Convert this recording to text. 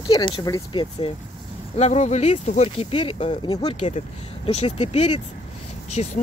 Какие раньше были специи? Лавровый лист, горький перец, не горький этот, душистый перец, чеснок.